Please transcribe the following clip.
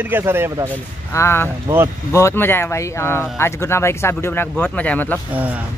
कैसा रहा बता पहले। बहुत बहुत मजा आया भाई। आज गुरनाम भाई के साथ वीडियो बना के बहुत मजा आया मतलब।